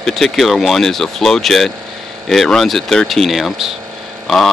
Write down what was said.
Particular one is a Flojet. It runs at 13 amps.